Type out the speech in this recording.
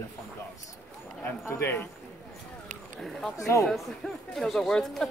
Von Goss. And today. So, Those are words.